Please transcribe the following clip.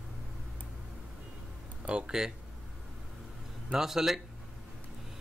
Okay. Now select.